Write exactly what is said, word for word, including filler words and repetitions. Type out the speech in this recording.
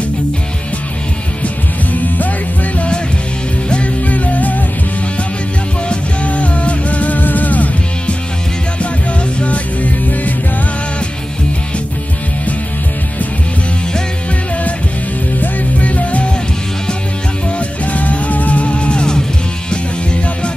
Hey φίλε, hey φίλε, ανάβει μια φωτιά με τα χίλια τριακόσια κυβικά. Hey φίλε, hey φίλε, ανάβει μια φωτιά με τα χίλια τριακόσια.